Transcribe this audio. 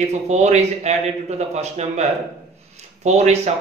If 4 is added to the first number, 4 is